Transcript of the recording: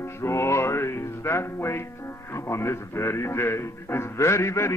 Joys that wait on this very day, this very, very.